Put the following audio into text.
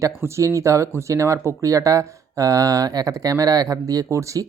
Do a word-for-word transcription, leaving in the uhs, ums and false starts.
এটা খুঁচিয়ে নিতে হবে। খুঁচিয়ে নেওয়ার প্রক্রিয়াটা এক হাতে ক্যামেরা এক হাত দিয়ে করছি।